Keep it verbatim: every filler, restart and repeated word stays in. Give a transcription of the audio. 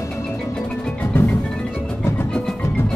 (no speech)